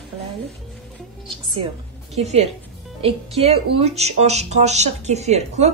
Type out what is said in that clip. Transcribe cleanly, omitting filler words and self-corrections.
Qilaylik. Hechqisi yo'q. Kefir. 2-3 osh qoshiq kefir. Ko'p.